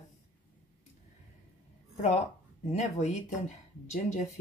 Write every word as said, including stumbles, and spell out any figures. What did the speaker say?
Pra, nevojiten xhenxhefil.